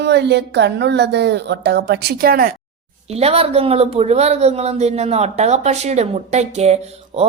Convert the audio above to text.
വലിയ കണ്ണുള്ളത് ഒട്ടകപ്പക്ഷിക്കാണ്. ഇലവർഗ്ഗങ്ങളും പുഴുവർഗ്ഗങ്ങളും തിന്നുന്ന ഒട്ടകപ്പക്ഷിയുടെ മുട്ടയ്ക്ക്.